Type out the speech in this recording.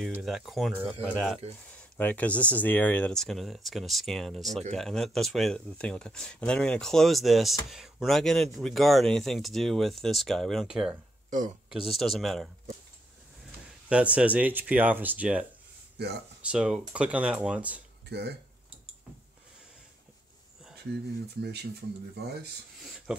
That corner up by that, okay. Right? Because this is the area that it's gonna scan. It's like that, and that's the way the thing will come. And then we're gonna close this. We're not gonna regard anything to do with this guy. We don't care. Oh. Because this doesn't matter. That says HP OfficeJet. Yeah. So click on that once. Okay. Retrieving information from the device.